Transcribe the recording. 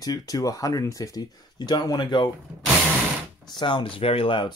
To 150. You don't want to go, sound is very loud.